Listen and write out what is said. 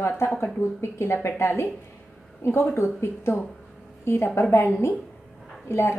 తర్వాత ఒక tooth pick ఇలా పెట్టాలి. ఇంకొక టూత్ పిక్తో ఈ రబ్బర్ బ్యాండ్ని ఇలా.